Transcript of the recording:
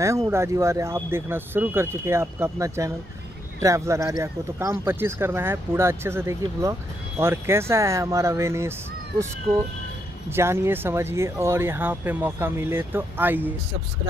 मैं हूं राजीव आर्य, आप देखना शुरू कर चुके हैं आपका अपना चैनल ट्रैवलर आर्या को। तो काम 25 करना है, पूरा अच्छे से देखिए ब्लॉग और कैसा है हमारा वेनिस उसको जानिए समझिए, और यहाँ पे मौका मिले तो आइए। सब्सक्राइब।